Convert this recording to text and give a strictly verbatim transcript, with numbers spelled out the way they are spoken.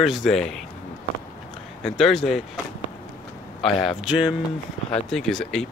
Thursday. And Thursday, I have gym. I think it's eight.